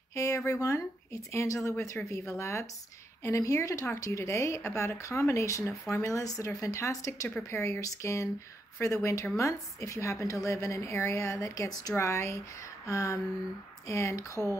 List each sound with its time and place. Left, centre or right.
0.1 s a sound: left
0.5 s speech: left
7.5 s speech: left
7.8 s speech: left
12.0 s speech: left